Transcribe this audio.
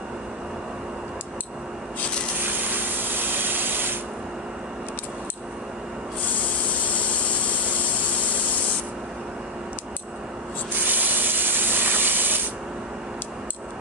(no speech)